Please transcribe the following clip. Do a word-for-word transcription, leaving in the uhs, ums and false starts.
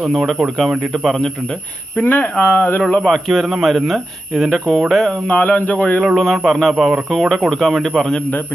ഒന്നുകൂടെ കൊടുക്കാൻ വേണ്ടിയിട്ട് പറഞ്ഞിട്ടുണ്ട്. പിന്നെ ആ, അതിലുള്ള ബാക്കി വരുന്ന മരുന്ന് ഇതിന്റെ കൂടെ നാലോ അഞ്ചോ കോഴികളുള്ളൂ എന്നാണ് പറഞ്ഞത്. അപ്പോൾ അവർക്ക് കൂടെ കൊടുക്കാൻ വേണ്ടി പറഞ്ഞിട്ടുണ്ട്.